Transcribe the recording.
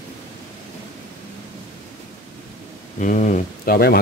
Cho bé mật.